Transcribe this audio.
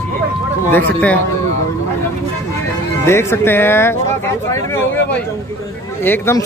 देख सकते हैं, देख सकते हैं एकदम।